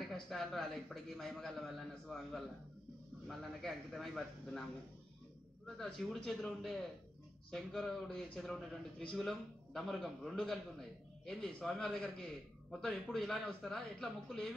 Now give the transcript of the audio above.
కష్టాలు రాలే ఇప్పటికీ మహిమగల మల్లన్న స్వామి వల్ల మల్లన్నకే అంకితమై బతుకుతున్నాము. శివుడి చేతిలో ఉండే శంకరుడి చేతిలో ఉండేటువంటి త్రిశూలం, డమరుకం రెండు కలిపి ఉన్నాయి. ఏంది స్వామివారి దగ్గరికి మొత్తం ఎప్పుడు ఇలానే వస్తారా? ఎట్లా మొక్కులు ఏమి?